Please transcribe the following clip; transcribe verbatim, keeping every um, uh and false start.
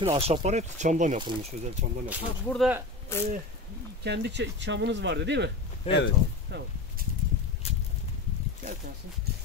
Ahşaplar hep çamdan yapılmış, özel çamdan yapılmış. Ha, burada e, kendi çamınız vardı değil mi? Evet. Evet. Tamam. Gel Tahsin.